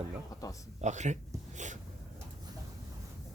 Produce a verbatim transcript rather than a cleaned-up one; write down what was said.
갔다 왔음. 아, 그래?